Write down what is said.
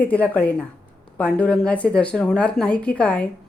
ते तिला कळेना. पांडुरंगाचे दर्शन होणार नाही की काय?